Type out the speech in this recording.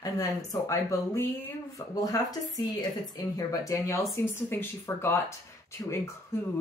And then, so I believe, we'll have to see if it's in here, but Danielle seems to think she forgot to include.